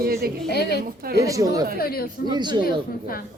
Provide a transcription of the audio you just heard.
Evet, Her şey onlar. Doğru söylüyorsun, Her şey onlar hatırlıyorsun sen.